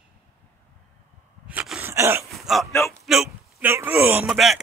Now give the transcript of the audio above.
Oh, no, no, no, oh, my back.